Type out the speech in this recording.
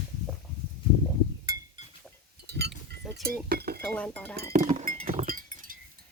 สดชื่นทำงานต่อได้